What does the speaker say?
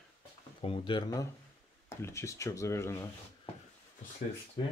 По-модерна. Личи си, че е обзавеждана впоследствие.